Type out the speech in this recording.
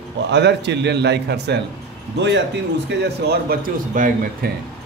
Other children like herself, दो या तीन उसके जैसे और बच्चे उस बैग में थे।